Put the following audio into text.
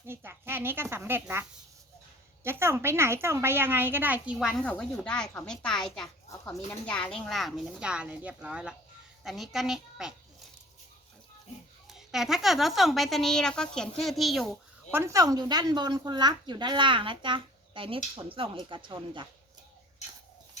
นี่จ้ะแค่นี้ก็สำเร็จละ จะส่งไปไหนส่งไปยังไงก็ได้กี่วันเขาก็อยู่ได้เขาไม่ตายจ้ะเพราะเขามีน้ำยาเร่งรากมีน้ำยาอะไรเรียบร้อยละแต่นี้ก็เนี่ยแปะ แต่ถ้าเกิดเราส่งไปรษณีย์เราก็เขียนชื่อที่อยู่ คนส่งอยู่ด้านบนคนรับอยู่ด้านล่างนะจ๊ะแต่นี่ขนส่งเอกชนจ้ะ